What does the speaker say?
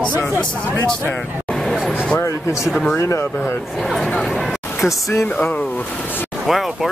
So this is a beach town. Wow, you can see the marina up ahead. Casino. Wow,